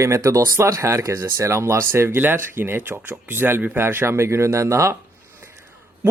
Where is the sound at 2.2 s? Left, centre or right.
Right.